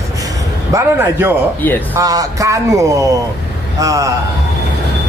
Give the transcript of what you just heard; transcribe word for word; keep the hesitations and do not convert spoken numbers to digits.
Bana na jo. Yes. Uh, kano uh,